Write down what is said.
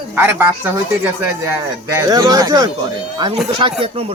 আরে বাচ্চা হইতে গেছে যে আমি কিন্তু সাক্ষী এক নম্বর।